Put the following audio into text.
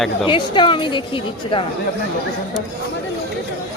একদম। ফেসটাও আমি দেখিয়ে দিচ্ছি, দাঁড়া।